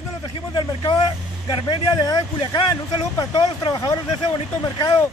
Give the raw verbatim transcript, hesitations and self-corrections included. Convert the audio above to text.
Lo trajimos del mercado Garmendia de Culiacán. Un saludo para todos los trabajadores de ese bonito mercado.